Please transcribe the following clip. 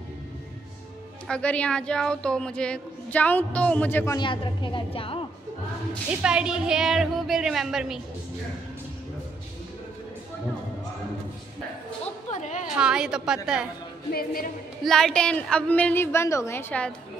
अगर यहाँ जाओ तो मुझे, जाऊँ तो मुझे कौन याद रखेगा? जाओ। If I die here, who will remember me? ऊपर है। हाँ ये तो पता है। मेरा लालटेन अब मिलनी बंद हो गए शायद।